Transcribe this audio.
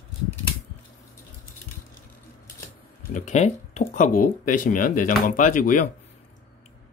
이렇게 톡 하고 빼시면 내장관 빠지고요.